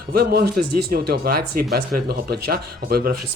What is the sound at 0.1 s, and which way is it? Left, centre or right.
Speech, right.